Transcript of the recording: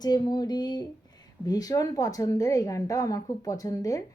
মরি। ভীষণ পছন্দের এই গানটাও আমার খুব পছন্দের।